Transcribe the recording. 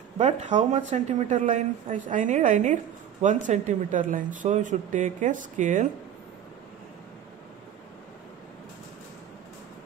But how much centimeter line I need? I need 1 centimeter line. So you should take a scale.